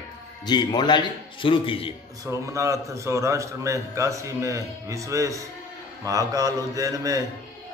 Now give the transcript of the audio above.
जी मोहनलाल जी, शुरू कीजिए। सोमनाथ सौराष्ट्र में, काशी में विश्वेश, महाकाल उज्जैन में,